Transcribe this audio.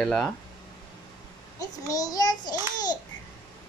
Ella? It's me, yes, ik.